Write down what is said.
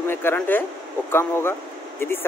में करंट है वो कम होगा। यदि।